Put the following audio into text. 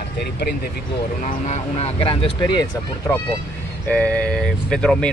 Riprende vigore, una grande esperienza. Purtroppo vedrò meno.